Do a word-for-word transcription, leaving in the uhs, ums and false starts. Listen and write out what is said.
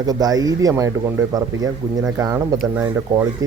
ധൈര്യമായിട്ട് കൊണ്ടുപോയി പറപ്പിക്കാം. കുഞ്ഞിനെ കാണുമ്പോൾ തന്നെ അതിന്റെ ക്വാളിറ്റി.